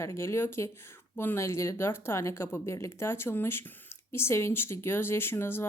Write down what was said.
Geliyor ki bununla ilgili 4 tane kapı birlikte açılmış. Bir sevinçli gözyaşınız var.